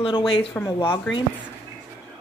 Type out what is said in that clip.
A little ways from a Walgreens.